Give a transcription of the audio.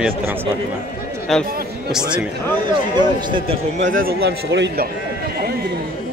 درهم تبارك الله، 1600. والله مشغول الا.